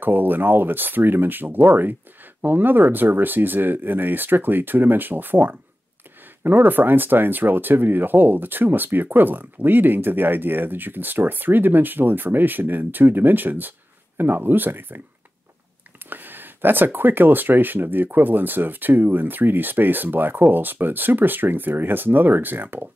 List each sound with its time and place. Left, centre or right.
0.0 s speech: right
16.1 s speech: right